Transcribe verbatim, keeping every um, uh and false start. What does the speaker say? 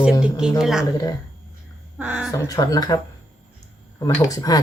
สิบดีกรีนี่แหละ เลยก็ได้ อ่า สองช็อตนะครับ ประมาณหกสิบห้า